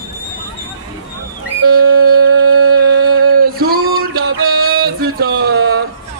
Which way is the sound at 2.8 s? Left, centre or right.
Right.